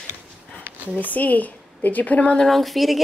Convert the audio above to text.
Let me see. Did you put them on the wrong feet again?